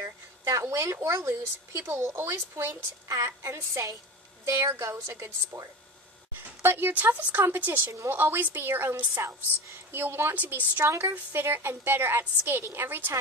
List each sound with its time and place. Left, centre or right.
0.5 s a woman's voice: right
4.6 s speech: right
4.9 s a woman's voice: right
5.2 s speech: right
6.4 s a woman's voice: right
7.9 s speech: right
8.2 s a woman's voice: right
9.1 s a woman's voice: right